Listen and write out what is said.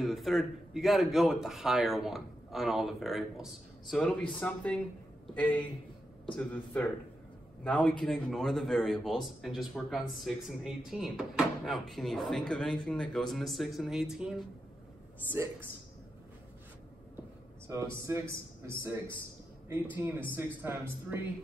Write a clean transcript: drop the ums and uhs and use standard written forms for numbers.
To the third, you got to go with the higher one on all the variables. So it'll be something a to the third. Now we can ignore the variables and just work on 6 and 18. Now, can you think of anything that goes into 6 and 18? 6. So 6 is 6, 18 is 6 times 3.